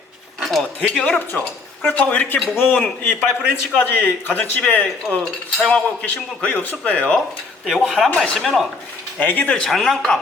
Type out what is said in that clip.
되게 어렵죠. 그렇다고 이렇게 무거운 이 파이프 렌치까지 가정집에 사용하고 계신 분 거의 없을 거예요. 근데 이거 하나만 있으면은 애기들 장난감.